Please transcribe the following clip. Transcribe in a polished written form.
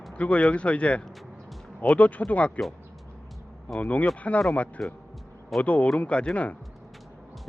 그리고 여기서 이제 어도초등학교, 농협 하나로마트, 어도오름까지는.